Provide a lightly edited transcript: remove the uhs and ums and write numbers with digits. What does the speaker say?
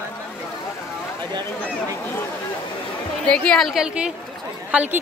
देखिए हल्की हल्की हल्की।